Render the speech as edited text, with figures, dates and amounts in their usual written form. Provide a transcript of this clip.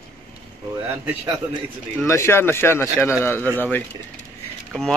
होया नशा तो नहीं सुनील? नशा, नशा, नशा ना रजा भाई, कमाल।